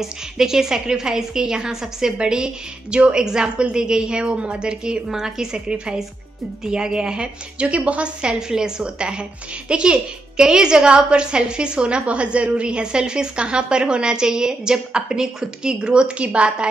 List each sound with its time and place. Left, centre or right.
0.0 s a woman's voice: centre